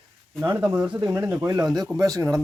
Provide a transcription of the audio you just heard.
450 வருஷத்துக்கு முன்னாடி இந்த கோயிலில் வந்து கும்பாபிஷேகம் நடந்த.